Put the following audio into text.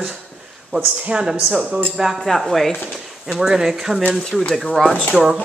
Well, it's tandem, so it goes back that way. And we're going to come in through the garage door.